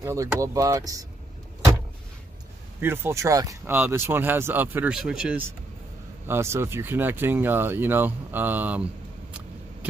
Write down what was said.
Another glove box. Beautiful truck. This one has the upfitter switches. So if you're connecting,